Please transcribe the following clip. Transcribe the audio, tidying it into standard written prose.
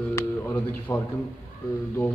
Aradaki farkın doğal.